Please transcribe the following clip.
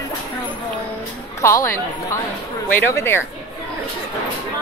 Colin, wait over there.